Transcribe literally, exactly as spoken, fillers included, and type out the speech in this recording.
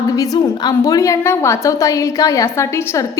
विझवून आंबोळी यांना वाचवता येईल का यासाठी शर्ती.